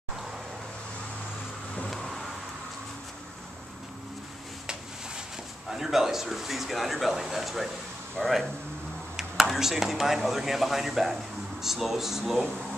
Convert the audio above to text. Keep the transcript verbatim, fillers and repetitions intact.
On your belly, sir. Please get on your belly. That's right. All right. For your safety in mind, other hand behind your back. Slow, slow.